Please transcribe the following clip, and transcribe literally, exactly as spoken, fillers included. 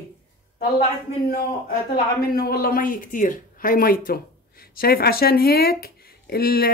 طلعت منه، طلع منه والله مي كتير، هاي ميته، شايف؟ عشان هيك.